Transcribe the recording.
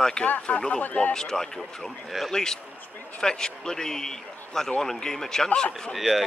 For another one striker up front. Yeah. At least fetch bloody Lado on and give him a chance up front. Yeah.